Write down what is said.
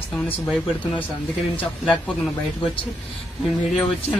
అనేసి భయపెడుతున్నారు సార్. అందుకే నేను చెప్పలేకపోతున్నాను. బయటకు వచ్చి మీ మీడియా వచ్చి.